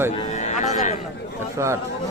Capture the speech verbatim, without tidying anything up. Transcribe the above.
একশো আট।